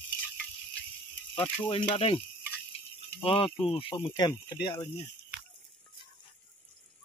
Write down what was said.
Patu in badeng. Oh, tu soh mengken, kadiah ni.